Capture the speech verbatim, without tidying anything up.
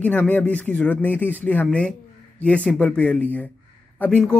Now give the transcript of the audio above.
लेकिन हमें अभी इसकी ज़रूरत नहीं थी, इसलिए हमने ये सिंपल पेयर ली है। अब इनको।